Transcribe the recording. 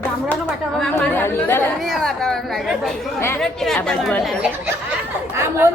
ગામડાનું વાતાવરણ. આ બાજુ.